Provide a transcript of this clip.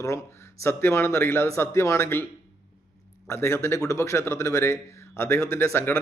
സത്യമാണെന്നറിയില്ല. അത് സത്യമാണെങ്കിൽ അദ്ദേഹത്തിന്റെ കുടുംബക്ഷേത്രത്തിന് വരെ അദ്ദേഹത്തിന്റെ സംഘടന.